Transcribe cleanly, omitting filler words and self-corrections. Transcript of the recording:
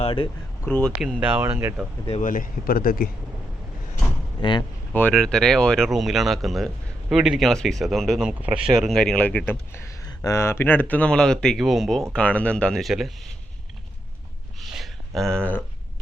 ഒരുപാട് ക്രൂ ഒക്കെ ഉണ്ടാവണം കേട്ടോ. ഇതേപോലെ ഇപ്പുറത്തൊക്കെ. അപ്പോൾ ഓരോരുത്തരെ ഓരോ റൂമിലാണ് ആക്കുന്നത്. ഇവിടെ ഇരിക്കാനുള്ള സ്പേസ്, അതുകൊണ്ട് നമുക്ക് ഫ്രഷ് എയറും കാര്യങ്ങളൊക്കെ കിട്ടും. പിന്നെ അടുത്ത് നമ്മൾ അകത്തേക്ക് പോകുമ്പോൾ കാണുന്നത് എന്താണെന്ന് വെച്ചാൽ